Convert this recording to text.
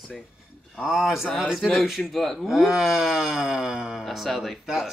See. Ah, is that how they did it? Motion blur. Ah, that's how they.